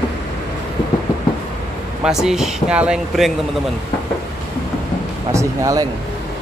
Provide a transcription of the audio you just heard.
Masih ngaleng breng teman-teman. Masih ngaleng.